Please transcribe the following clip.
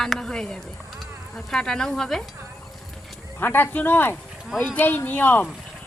রান্না হয়ে যাবে আর ফাটানোও হবে। ফাটাচ্ছ নয়, ওইটাই নিয়ম।